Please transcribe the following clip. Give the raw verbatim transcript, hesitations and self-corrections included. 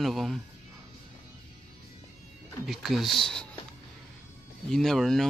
Of them, because you never know.